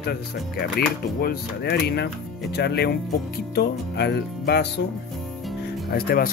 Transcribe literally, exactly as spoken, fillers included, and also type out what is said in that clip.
Es que abrir tu bolsa de harina, echarle un poquito al vaso, a este vaso.